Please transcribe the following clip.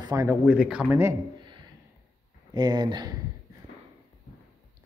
Find out where they're coming in. And